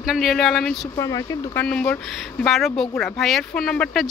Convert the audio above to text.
Railway আলামিন super market, দোকান নম্বর 12, বগুড়া। ভাইয়ার ফোন নাম্বারটা।